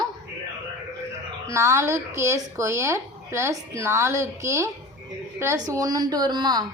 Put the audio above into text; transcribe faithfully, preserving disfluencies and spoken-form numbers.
நாலு K square plus நாலு K plus ஒன்றுன்ட்டு வருமா?